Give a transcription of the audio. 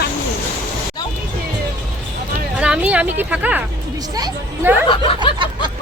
আর আমি কি ফাঁকা না?